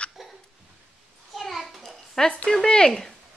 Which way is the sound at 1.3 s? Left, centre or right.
Centre.